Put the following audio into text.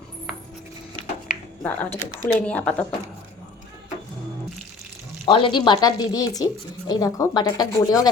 দাঁড়া, ওটাকে খুলে নিয়ে আপাতত। অলরেডি বাটার দিয়ে দিয়েছি, এই দেখো বাটারটা গলেও গেছে।